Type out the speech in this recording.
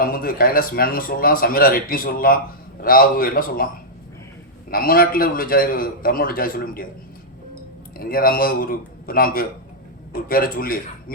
நம்ம வந்து கைலாஸ் மேனன் சொல்லலாம், சமீரா ரெட்டின்னு சொல்லலாம், ராவு எல்லாம் சொல்லலாம். நம்ம நாட்டில் உள்ள ஜாதி தமிழ்நாடு ஜாதி சொல்ல முடியாது. எங்கே நம்ம ஒரு பேரை சொல்லி.